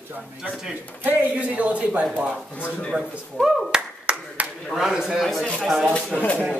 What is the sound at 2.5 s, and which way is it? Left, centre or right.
Speech, left.